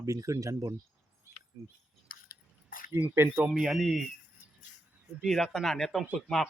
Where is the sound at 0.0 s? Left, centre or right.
Right.